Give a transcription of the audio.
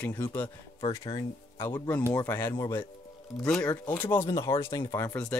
Hoopa first turn. I would run more if I had more, but really, Ultra Ball's been the hardest thing to find for this deck.